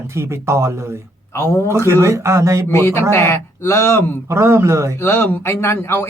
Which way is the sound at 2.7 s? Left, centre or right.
Left.